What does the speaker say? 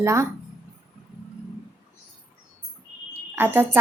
आता.